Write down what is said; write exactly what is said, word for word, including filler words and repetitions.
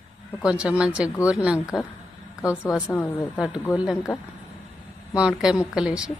కొంచెం మంచిగా గోలినాక, కౌసు వాసన తట్టు గోలినాక మామిడికాయ ముక్కలు వేసి.